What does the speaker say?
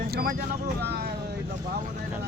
మంచి అన్నప్పుడు ఇట్లా బాగోదాయి.